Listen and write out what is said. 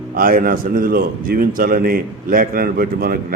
ఆయన సన్నిధిలో జీవించాలని లేఖనాన్ని బట్టి మనకు.